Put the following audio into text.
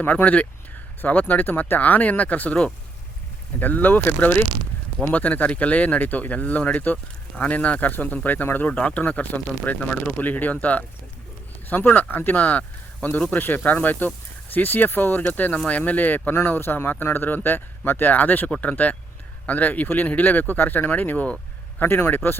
ಮಾಡ್ಕೊಂಡಿದ್ವಿ. ಸೊ ಅವತ್ತು ನಡೀತು. ಮತ್ತೆ ಆನೆಯನ್ನು ಕರೆಸಿದ್ರು. ಇದೆಲ್ಲವೂ ಫೆಬ್ರವರಿ 9ನೇ ತಾರೀಕಲ್ಲೇ ನಡೀತು. ಇದೆಲ್ಲವೂ ನಡೀತು. ಆನೆಯನ್ನು ಕರೆಸುವಂಥ ಒಂದು ಪ್ರಯತ್ನ ಮಾಡಿದ್ರು, ಡಾಕ್ಟ್ರನ್ನ ಕರೆಸುವಂಥ ಒಂದು ಪ್ರಯತ್ನ ಮಾಡಿದ್ರು. ಹುಲಿ ಹಿಡಿಯುವಂಥ ಸಂಪೂರ್ಣ ಅಂತಿಮ ಒಂದು ರೂಪುರೇಷೆ ಪ್ರಾರಂಭ ಆಯಿತು. CCF ಅವ್ರ ಜೊತೆ ನಮ್ಮ MLA ಪೊನ್ನಣ್ಣವರು ಸಹ ಮಾತನಾಡಿದ್ರಂತೆ, ಮತ್ತು ಆದೇಶ ಕೊಟ್ಟರಂತೆ. ಅಂದರೆ ಈ ಹುಲಿನ ಹಿಡಿಲೇಬೇಕು, ಕಾರ್ಯಾಚರಣೆ ಮಾಡಿ, ನೀವು ಕಂಟಿನ್ಯೂ ಮಾಡಿ ಪ್ರೋಸೆಸ್.